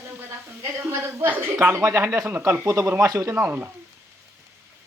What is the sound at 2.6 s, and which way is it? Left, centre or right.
Speech, right.